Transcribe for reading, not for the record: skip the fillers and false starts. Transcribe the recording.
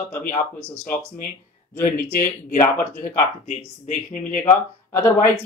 तभी आपको इस स्टॉक्स में जो है नीचे गिरावट जो है काफी तेजी से देखने मिलेगा। अदरवाइज।